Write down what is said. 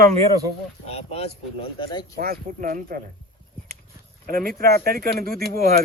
આમ વેરો સોપો. આ 5 ફૂટનું અંતર રાખ્યું. 5 ફૂટના અંતરે. અને મિત્ર, આ તરીકાની દૂધી બહુ સારી.